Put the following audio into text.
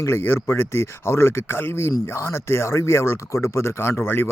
ஏற்படுத்தி அவர்களுக்கு கல்வியின் ஞானத்தை, அறிவை அவர்களுக்கு கொடுப்பதற்கு ஆண்டு வழி.